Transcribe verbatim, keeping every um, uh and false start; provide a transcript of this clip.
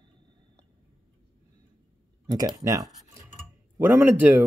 Okay, now, what I'm gonna do